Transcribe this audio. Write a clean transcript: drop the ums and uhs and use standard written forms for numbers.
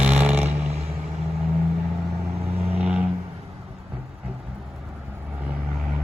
(no speech)